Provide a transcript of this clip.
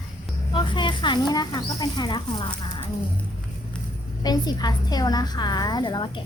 โอเคค่ะนี่นะคะก็เป็นไฮไลท์ของเรานะนี่ เป็นสีพาสเทลนะคะ เดี๋ยวเรามาแกะ